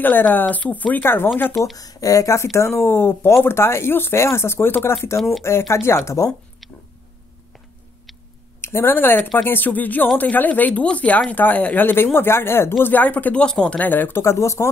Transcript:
Galera, sulfuro e carvão já tô craftando pólvora, tá? E os ferros, essas coisas, tô craftando cadeado, tá bom? Lembrando, galera, que pra quem assistiu o vídeo de ontem, já levei duas viagens, tá? Já levei uma viagem, duas viagens porque duas contas, né, galera? Eu tô com duas contas.